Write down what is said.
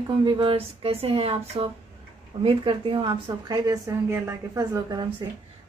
Viewers, कैसे हैं आप सब? उम्मीद करती हूँ आप सब खैरियत से होंगे अल्लाह के फज़ल करम से।